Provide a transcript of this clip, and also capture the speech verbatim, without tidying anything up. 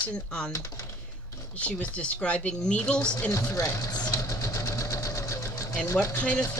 On, she was describing needles and threads and what kind of